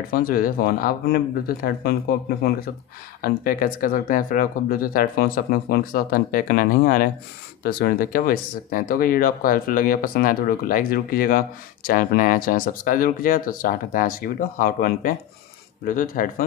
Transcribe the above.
Headphones with phone. आप अपने Bluetooth headphone को अपने फ़ोन के साथ अनपेयर कैसे कर सकते हैं। फिर आपको ब्लूटूथ हेडफोन्स अपने फ़ोन के साथ अनपेयर करना नहीं आ रहा है तो इस वीडियो देख के आप वैसे सकते हैं। तो अगर ये वीडियो आपको हेल्पफुल लगे या पसंद आए तो वीडियो को लाइक ज़रूर कीजिएगा, चैनल पर नया चैनल सब्सक्राइब जरूर कीजिएगा। तो स्टार्ट करते हैं आज की video how to unpair Bluetooth headphone.